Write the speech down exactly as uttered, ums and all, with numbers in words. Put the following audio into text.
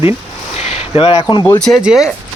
দিন। এবার এখন বলছে যে।